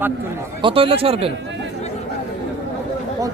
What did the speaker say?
কত হইলে ছাড়বেন?